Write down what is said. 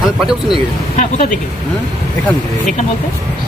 আমি পার্টি অফিসে নিয়ে গেছিলাম। হ্যাঁ, কোথা থেকে? হ্যাঁ, এখান থেকে। এখান বলতে?